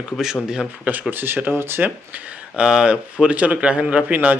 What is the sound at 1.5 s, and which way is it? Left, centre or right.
Speech, right.